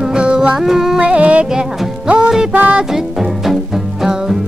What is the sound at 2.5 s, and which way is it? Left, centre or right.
Music, right.